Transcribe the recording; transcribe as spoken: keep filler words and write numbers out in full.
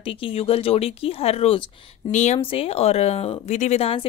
की युगल जोड़ी की हर रोज नियम से और विधि विधान से।